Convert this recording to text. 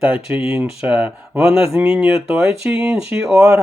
Те чи інше. Вона змінює той чи інший орган.